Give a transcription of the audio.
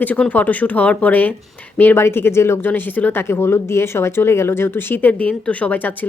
কিছুক্ষণ ফটোশ্যুট হওয়ার পরে মেয়ের বাড়ি থেকে যে লোকজন এসেছিল তাকে হলুদ দিয়ে সবাই চলে গেল। যেহেতু শীতের দিন, তো সবাই চাচ্ছিল।